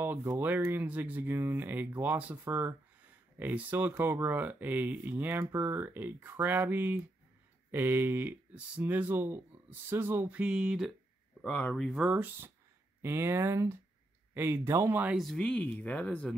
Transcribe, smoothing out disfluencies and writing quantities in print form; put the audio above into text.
Galarian Zigzagoon, a Glossifer, a Silicobra, a Yamper, a Krabby, a Snizzle, Sizzlipede reverse, and a Dhelmise V. That is a